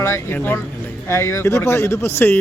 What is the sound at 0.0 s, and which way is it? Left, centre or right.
Speech, left.